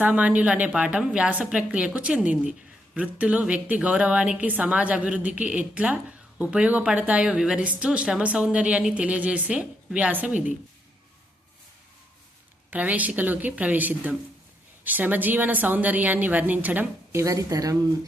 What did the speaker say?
సామాన్యులు అనే పాఠం వ్యాస ప్రక్రియకు చెందింది. వృత్తులు వ్యక్తి గౌరవానికి, సమాజ అభివృద్ధికి ఎట్లా ఉపయోగపడతాయో వివరిస్తూ శ్రమ సౌందర్యాన్ని తెలియజేసే వ్యాసం ఇది. ప్రవేశికలోకి ప్రవేశిద్దాం. శ్రమజీవన సౌందర్యాన్ని వర్ణించడం ఎవరితరం?